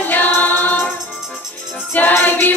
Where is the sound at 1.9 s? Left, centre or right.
Left.